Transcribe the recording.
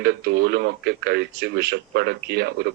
തോലുമൊക്കെ കഴിച്ച് വിശപ്പടക്കിയ ഒരു